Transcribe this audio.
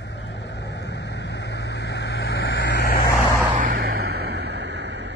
(no speech)